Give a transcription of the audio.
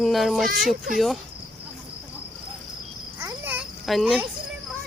Bunlar maç yapıyor. Anne. Anne.